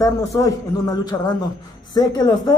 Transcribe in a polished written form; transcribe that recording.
Hoy en una lucha random. Sé que los dos.